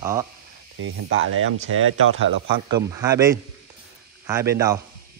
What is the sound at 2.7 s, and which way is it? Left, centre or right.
Speech, centre.